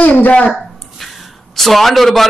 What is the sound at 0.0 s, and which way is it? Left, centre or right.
Speech, left.